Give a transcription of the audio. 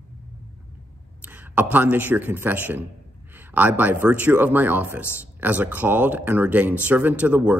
Upon this your confession, I, by virtue of my office, as a called and ordained servant of the word,